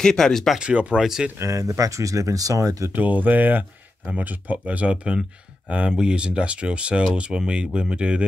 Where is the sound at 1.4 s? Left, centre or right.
Right.